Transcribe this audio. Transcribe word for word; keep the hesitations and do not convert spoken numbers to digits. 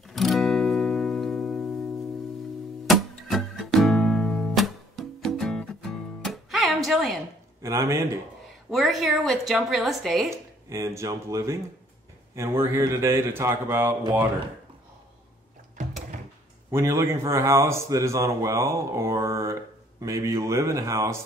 Hi, I'm Jillian. And I'm Andy. We're here with Jump Real Estate. And Jump Living. And we're here today to talk about water. When you're looking for a house that is on a well, or maybe you live in a house